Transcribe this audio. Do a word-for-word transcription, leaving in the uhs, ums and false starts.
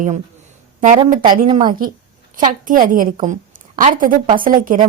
நரம்பு தடினமாகி சக்தி அதிகரிக்கும். அடுத்தது பசலைக்கீரை.